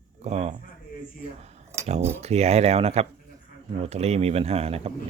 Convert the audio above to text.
ก็ เราเคลียร์ให้แล้วนะครับ โรตารี่มีปัญหานะครับ